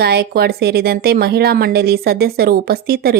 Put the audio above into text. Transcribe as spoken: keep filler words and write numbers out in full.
ಗಾಯಕ್ವಾಡ್ ಸೇರಿದಂತೆ ಮಹಿಳಾ ಮಂಡಳಿ ಸದಸ್ಯರು ಉಪಸ್ಥಿತರಿದ್ದರು.